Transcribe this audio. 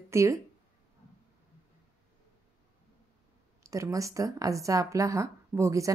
तीळ. तर मस्त आजचा आपला हा भोगीचा.